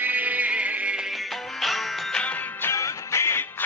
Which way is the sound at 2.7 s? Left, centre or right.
Left.